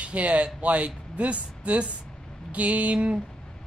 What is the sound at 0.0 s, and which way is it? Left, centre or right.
Speech, right.